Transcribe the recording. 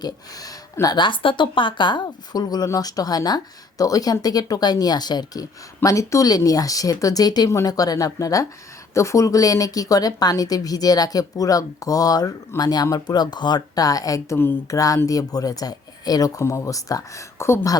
না, রাস্তা তো পাকা, ফুলগুলো নষ্ট হয় না, তো ওইখান থেকে টোকায় নিয়ে আসে আর কি, মানে তুলে নিয়ে আসে, তো যেইটাই মনে করেন আপনারা। তো ফুলগুলো এনে কি করে, পানিতে ভিজিয়ে রাখে, পুরো ঘর মানে আমার পুরো ঘরটা একদম গ্রান দিয়ে ভরে যায়, এরকম অবস্থা। খুব ভালো।